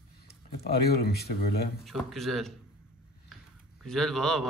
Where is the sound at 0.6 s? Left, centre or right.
Left.